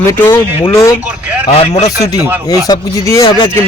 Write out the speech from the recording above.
Tomato, মূলো আর মটরশুঁটি, এই সব কিছু দিয়ে হবে আজকে।